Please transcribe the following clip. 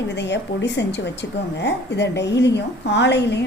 விதையை பொடி செஞ்சு வச்சுக்கோங்க. இதை டெய்லியும் காலையிலையும்